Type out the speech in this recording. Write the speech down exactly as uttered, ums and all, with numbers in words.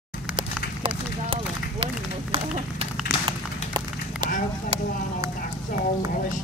Se zdálo, loni možná. A je odstartováno, tak jsou.